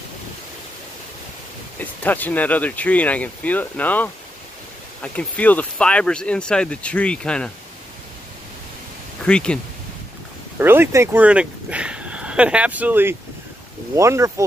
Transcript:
It's touching that other tree and I can feel it. No? I can feel the fibers inside the tree kind of creaking. I really think we're in an absolutely wonderful